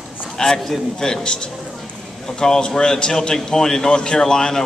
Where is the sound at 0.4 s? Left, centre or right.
Centre.